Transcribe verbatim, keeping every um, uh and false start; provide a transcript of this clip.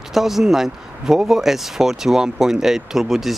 two thousand nine Volvo S forty one point eight Turbo Diesel.